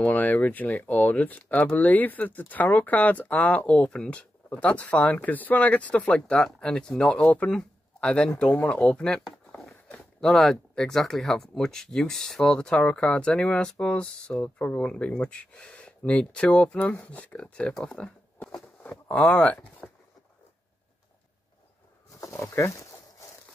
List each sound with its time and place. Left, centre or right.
0.0 s speech: left
17.4 s speech: centre
17.7 s a sound: centre
19.0 s speech: centre
19.8 s a sound: centre
22.1 s wild animals: left